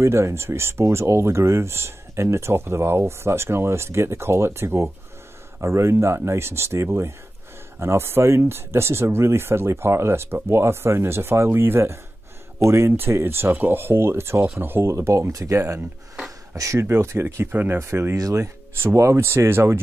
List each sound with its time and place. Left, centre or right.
0.0 s speech: right
16.8 s speech: right
18.1 s speech: right
18.4 s speech: right